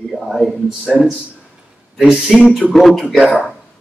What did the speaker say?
AI in a sense. They seem to go together.